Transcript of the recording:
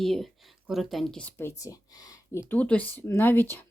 Коротенькі спиці. І тут ось навіть.